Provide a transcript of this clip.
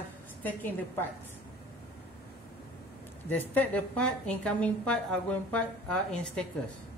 Stacking the parts. The stack the part, incoming part, outgoing part are in stackers.